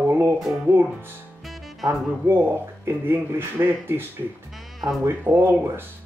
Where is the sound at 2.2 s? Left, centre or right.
Right.